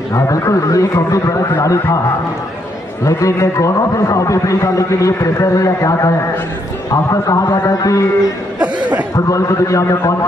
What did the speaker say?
हाँ बिल्कुल, ये एक ऑब्वियस बड़ा खिलाड़ी था, लेकिन दोनों से ऑब्वियस नहीं था, लेकिन ये प्रेशर है या क्या कहें। अक्सर कहा जाता है कि फुटबॉल की दुनिया में कौन।